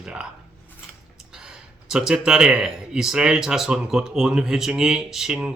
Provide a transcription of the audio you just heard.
첫째 달에 이스라엘 자손 곧 온 회중이 신.